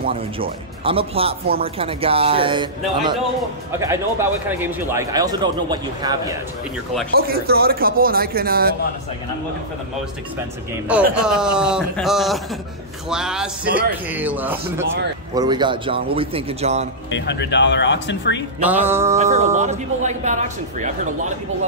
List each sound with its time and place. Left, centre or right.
0.0 s speech: centre
7.2 s speech: right
10.9 s speech: centre
17.1 s speech: left
18.6 s speech: centre
19.1 s speech: centre